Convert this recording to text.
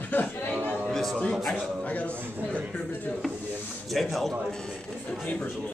This one. I got a pyramid too. Tape held. The paper's a little.